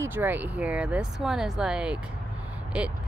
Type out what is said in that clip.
Right here. This one is like, it